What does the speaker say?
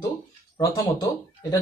প্রথমত এটা।